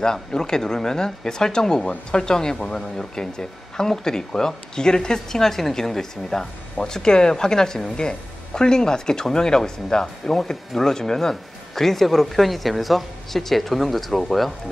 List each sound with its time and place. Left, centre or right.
0.0 s a woman's voice: centre